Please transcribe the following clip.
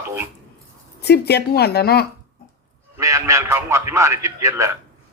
ผม 17 งวดแล้วเนาะ แม่นแม่นเขางวดที่มาใน17แหละ